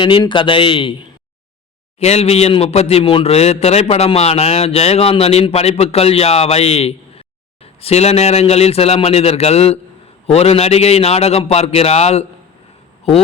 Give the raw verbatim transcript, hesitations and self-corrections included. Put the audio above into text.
கதை. கேள்வி எண் முப்பத்தி மூன்று. திரைப்படமான ஜெயகாந்தனின் படைப்புகள் யாவை? சில நேரங்களில் சில மனிதர்கள், ஒரு நடிகை நாடகம் பார்க்கிறாள்.